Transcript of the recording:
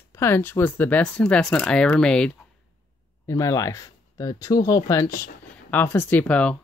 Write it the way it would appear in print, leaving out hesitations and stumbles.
Punch was the best investment I ever made in my life. The 2-hole punch, Office Depot.